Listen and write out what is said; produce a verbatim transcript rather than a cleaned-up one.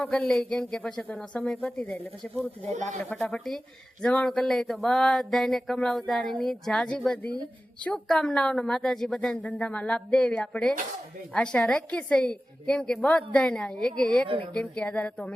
કરી લઈએ, કેમ કે પછી તો એનો સમય પતી જાય એટલે પછી પૂરું થઈ જાય, એટલે આપણે ફટાફટી જમાણું કરી લઈએ. તો બધાને કમળા ઉતારીની જાજી બધી શુભકામનાઓનો માતાજી બધાને ધંધામાં લાભ દેવી આપણે આશા રાખી છે, કેમ કે બધાને એકે એકને, કેમ કે અત્યારે તો.